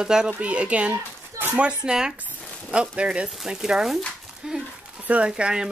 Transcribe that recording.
That'll be, again, more snacks. Oh, there it is. Thank you, darling. I feel like I am